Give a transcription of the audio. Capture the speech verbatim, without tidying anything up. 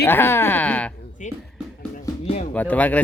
อ่า ว่าแต่ว่าก็ได้.